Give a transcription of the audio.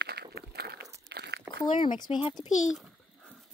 Cool air makes me have to pee.